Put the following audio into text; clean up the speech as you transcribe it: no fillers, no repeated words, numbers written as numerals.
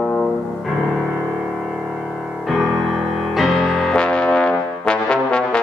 (no speech)